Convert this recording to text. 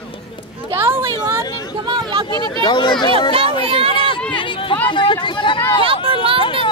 Go, London. Come on, y'all get it down. Go, London. Go, Rihanna. Help her, London.